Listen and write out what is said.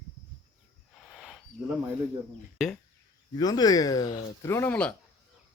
இதெல்லாம் மைலேஜ் இருக்கும். இது வந்து திருவண்ணாமலை.